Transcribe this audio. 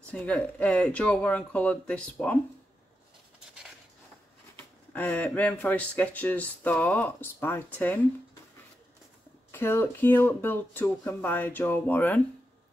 So you got Joe Warren coloured this one. Rainforest Sketches Thoughts by Tim. Keel Build Toucan by Joe Warren.